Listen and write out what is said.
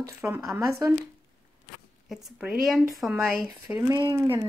From Amazon. It's brilliant for my filming and